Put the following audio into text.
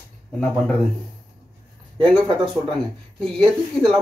என்ன பண்ணுறது? எங்கள் பார்த்தா சொல்கிறாங்க, நீ எதுக்கு இதெல்லாம்.